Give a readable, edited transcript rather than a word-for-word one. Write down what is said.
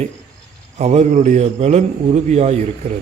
அவர்களுடைய பெலன் உறுதியாயிருக்கிறது.